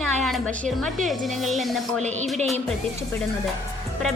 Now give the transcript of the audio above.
ആയാണ് ബഷീർ മറ്റു രചനകളിലെന്നപോലെ ഇവിടെയും പ്രത്യക്ഷപ്പെടുന്നത്.